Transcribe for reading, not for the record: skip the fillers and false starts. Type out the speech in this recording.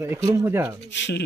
एखड़ुम हो जा।